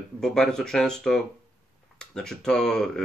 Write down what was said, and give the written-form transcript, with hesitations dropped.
Bo bardzo często, znaczy to,